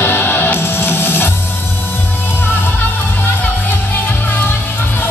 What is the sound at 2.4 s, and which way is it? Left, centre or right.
Music, left.